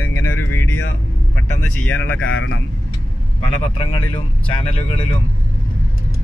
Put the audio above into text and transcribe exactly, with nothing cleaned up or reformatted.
ഇങ്ങനെ ഒരു വീഡിയോ പെട്ടെന്ന് ചെയ്യാനുള്ള കാരണം പല പത്രങ്ങളിലും ചാനലുകളിലും.